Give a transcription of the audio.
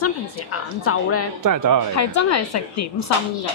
真平時晏晝咧真係走入嚟。係真係食點心嘅。